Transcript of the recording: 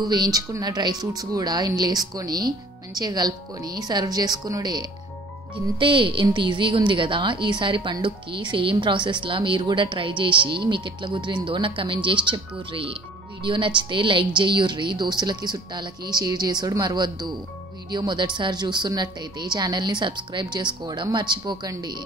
వేయించుకున్న dry fruits కూడా ఇందులో వేసుకొని మంచిగా కలుపుకొని సర్వ్ చేసుకునుడే. ఇంతే, ఎంత ఈజీగా ఉంది కదా. ఈసారి పండుగకి సేమ్ ప్రాసెస్లా మీరు కూడా ట్రై చేసి మీకు ఎట్లా కుదిరిందో నాకు కమెంట్ చేసి చెప్పుర్రి. వీడియో నచ్చితే లైక్ చేయుర్రి, దోస్తులకి చుట్టాలకి షేర్ చేసుడు మరవద్దు. వీడియో మొదటిసారి చూస్తున్నట్టయితే ఛానల్ని సబ్స్క్రైబ్ చేసుకోవడం మర్చిపోకండి.